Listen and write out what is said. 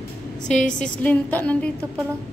Si Sis Linta nandito pala.